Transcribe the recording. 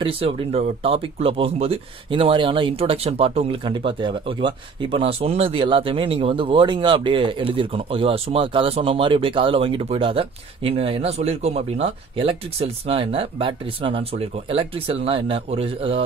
Batteries அப்படின்ற ஒரு topic குள்ள போகும்போது இந்த மாதிரியான இன்ட்ரோடக்ஷன் பார்ட்டு உங்களுக்கு கண்டிப்பாக தேவை. ஓகேவா? இப்போ நான் சொன்னது எல்லாத்தையுமே நீங்கள் வந்து வேர்டிங்காக அப்படியே எழுதியிருக்கணும். ஓகேவா? சும்மா கதை சொன்ன மாதிரி அப்படியே காதில் வாங்கிட்டு போயிடாத. என்ன சொல்லியிருக்கோம் அப்படின்னா எலக்ட்ரிக் செல்ஸ்னா என்ன, பேட்டரிஸ்னா என்னன்னு சொல்லியிருக்கோம். எலக்ட்ரிக் செல்னா என்ன, ஒரு